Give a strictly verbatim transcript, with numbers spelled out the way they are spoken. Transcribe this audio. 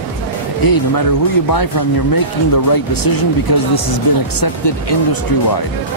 Hey, no matter who you buy from, you're making the right decision because this has been accepted industry-wide.